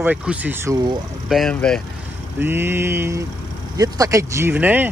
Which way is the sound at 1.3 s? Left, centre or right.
Centre.